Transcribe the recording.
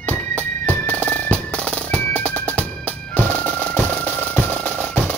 (no speech)